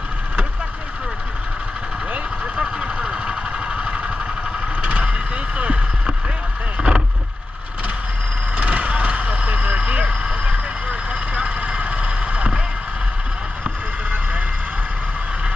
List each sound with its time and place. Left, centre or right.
2.5 s vehicle: right
6.8 s vehicle: right
8.5 s vehicle: right